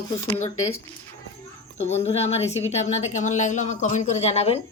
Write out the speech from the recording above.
খুব সুন্দর টেস্ট। তো বন্ধুরা, আমার রেসিপিটা আপনাদের কেমন লাগলো আমার কমেন্ট করে জানাবেন।